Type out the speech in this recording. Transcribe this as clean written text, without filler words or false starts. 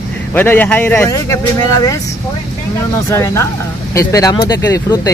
Bueno, Yajaira. Bueno, que primera vez uno no sabe nada. Esperamos de que disfrute.